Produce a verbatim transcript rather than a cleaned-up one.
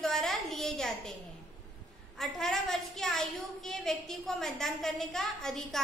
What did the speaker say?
द्वारा लिए जाते हैं। अठारह वर्ष की आयु के व्यक्ति को मतदान करने का अधिकार।